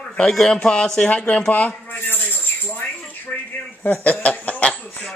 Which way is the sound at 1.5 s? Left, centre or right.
Left.